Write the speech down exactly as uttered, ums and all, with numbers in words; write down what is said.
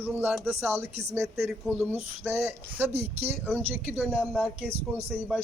Durumlarda Sağlık Hizmetleri kolumuz ve tabii ki önceki dönem Merkez Konseyi